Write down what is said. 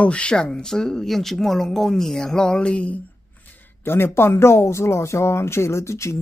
Seem xwb, yeej tsis muaj hluas nkauj nyiam hlo li. Cov niag poj nrauj xwb los xyov ntshe lawv twb tsis.